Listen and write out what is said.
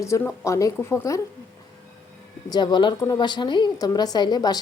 জন্য অনেক উপকার, যা বলার কোনো বাসা নেই। তোমরা চাইলে বাসায়।